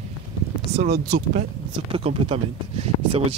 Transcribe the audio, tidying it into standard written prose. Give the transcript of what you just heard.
Sono zuppe, zuppe completamente. Stiamo